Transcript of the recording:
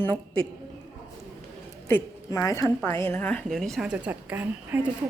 นกติดไม้ท่านไปนะคะ เดี๋ยวนิชาจะจัดการให้ทุกๆ